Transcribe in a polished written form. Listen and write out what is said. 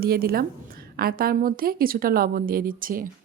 দিয়ে দিলাম, আর তার মধ্যে কিছুটা লবণ দিয়ে দিচ্ছি।